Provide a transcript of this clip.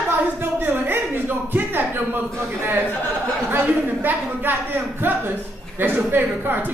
About his dope dealing enemies gonna kidnap your motherfucking ass. Now you in the back of a goddamn Cutlass. That's your favorite car too.